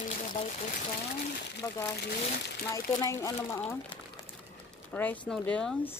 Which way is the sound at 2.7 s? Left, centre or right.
Centre.